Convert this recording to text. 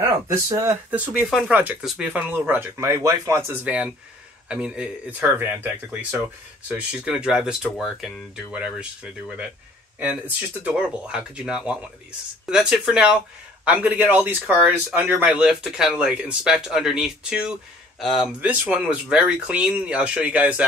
I don't know, this will be a fun project. This will be a fun little project. My wife wants this van. I mean, it's her van technically, so she's going to drive this to work and do whatever she's going to do with it. And it's just adorable. How could you not want one of these? That's it for now. I'm going to get all these cars under my lift to kind of like inspect underneath too. This one was very clean. I'll show you guys that.